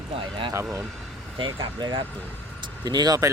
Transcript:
หน่อยนะ ครับผม เทกลับเลยครับ ทีนี้ก็ไป